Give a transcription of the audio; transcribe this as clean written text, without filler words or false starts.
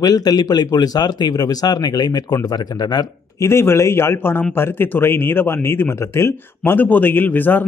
தெல்லிப்பளை போலீசார் தீவிர விசாரணைகளை மேற்கொண்டு வருகின்றனர். இதேவேளை யாழ்ப்பாணம் பருத்தித்துறை நீதவான் நீதிமன்றத்தில் மதுபோதையில் விசாரணை.